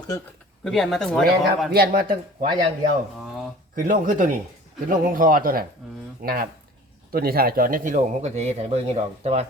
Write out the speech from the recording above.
คือเวียนมาตั้งหัว แม่นครับเวียนมาตั้งขวาอย่างเดียว อ๋อ ขึ้นลงคือตัวนี้ขึ้นลงของทอตัวนั้น อืม นะครับ ตัวนี้ถ้าจอดในที่โล่งผมก็จะเฮ็ดให้เบิ่งอยู่ดอก แต่ว่า